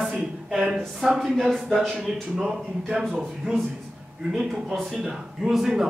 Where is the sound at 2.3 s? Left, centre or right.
Centre.